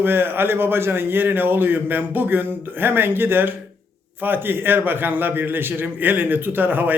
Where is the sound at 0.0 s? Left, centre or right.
Right.